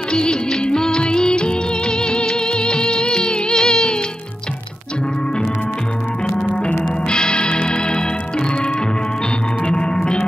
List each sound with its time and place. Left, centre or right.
0.3 s music of bollywood: centre
7.1 s music: left